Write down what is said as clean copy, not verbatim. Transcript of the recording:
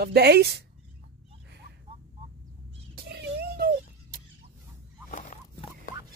10. Que lindo!